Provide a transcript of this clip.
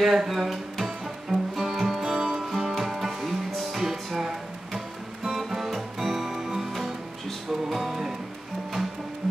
Together, we could steal time just for one day.